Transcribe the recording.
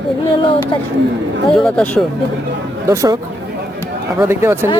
এগুলো হলো 400। জোড়া 400। দর্শক, আপনারা দেখতে পাচ্ছেন যে।